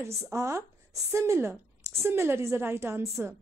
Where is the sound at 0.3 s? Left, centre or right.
Right.